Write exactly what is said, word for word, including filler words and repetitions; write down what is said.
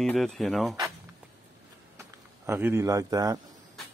Needed, you know. I really like that.